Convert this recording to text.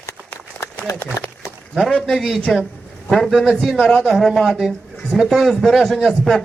Третє. Народне віче, Координаційна рада громади з метою збереження спокою.